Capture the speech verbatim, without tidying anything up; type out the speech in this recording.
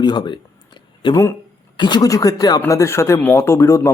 হবে এবং কিছু কিছু ক্ষেত্রে আপনাদের সাথে মতবিরোধ বা।